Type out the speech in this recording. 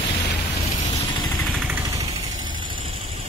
(no speech)